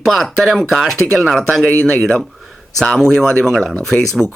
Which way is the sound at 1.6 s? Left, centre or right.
Left.